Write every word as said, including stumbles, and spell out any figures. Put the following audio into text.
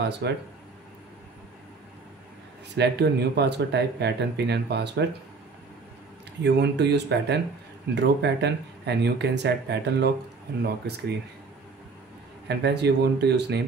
Password. Select your new password type, pattern, pin and password. You want to use pattern, draw pattern, and you can set pattern lock on lock screen. And friends, you want to use name.